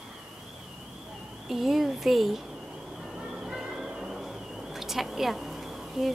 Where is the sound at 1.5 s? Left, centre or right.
Centre.